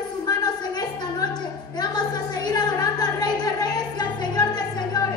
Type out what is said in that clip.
Sus manos en esta noche. Vamos a seguir adorando al Rey de Reyes y al Señor de Señores.